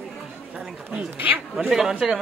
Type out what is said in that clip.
One second, one second.